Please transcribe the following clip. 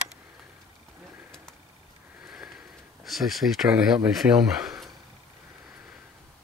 CC's trying to help me film.